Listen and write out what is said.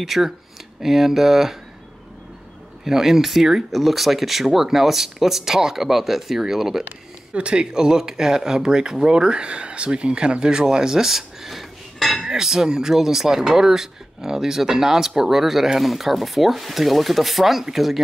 Feature, and you know, in theory, it looks like it should work. Now let's talk about that theory a little bit. We'll take a look at a brake rotor so we can kind of visualize this. Here's some drilled and slotted rotors. These are the non-sport rotors that I had on the car before. We'll take a look at the front because again,